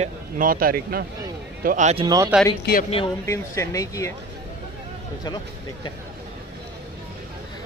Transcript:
9 तारीख ना, तो आज 9 तारीख की अपनी होम टीम चेन्नई की है। तो चलो देखते हैं।